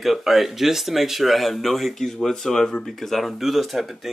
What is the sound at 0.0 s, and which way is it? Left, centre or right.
Speech, centre.